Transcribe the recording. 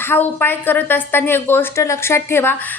हा उपाय करत असताना एक गोष्ट लक्षात ठेवा.